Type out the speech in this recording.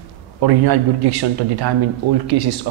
Original jurisdiction to determine all cases.